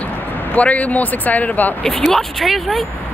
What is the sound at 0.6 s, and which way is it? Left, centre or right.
Speech, left.